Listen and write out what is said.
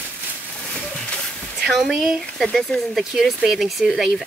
Tell me that this isn't the cutest bathing suit that you've